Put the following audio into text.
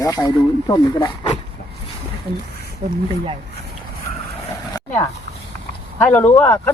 ดี๋ยวเราไปดูอีกต้นหนึ่งก็ได้ ต้นนี้จะใหญ่ เนี่ย ให้เรารู้ว่า